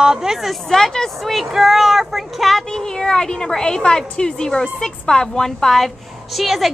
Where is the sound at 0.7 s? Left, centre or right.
Centre.